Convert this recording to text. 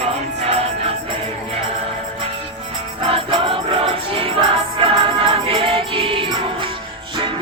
Słońca napełniasz. Twa dobroć i łaska na wieki już.